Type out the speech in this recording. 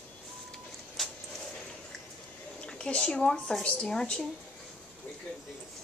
I guess you are thirsty, aren't you?